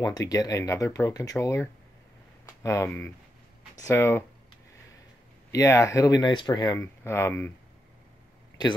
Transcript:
Want to get another Pro Controller. So yeah, it'll be nice for him. Because